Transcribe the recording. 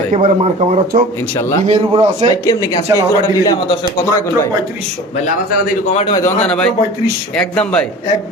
একেবারে মার্কা মারা চোখ। ইনশাআল্লাহ। ডিমের উপরে আছে। ভাই, কেমনে কি আজকে এই জোড়াটা নিলে আমার দর্শক কত রাখবেন ভাই? 3500। ভাই, লারা চারা দিয়ে একটু কমাই টমাই দেন না ভাই। 3500। একদম ভাই।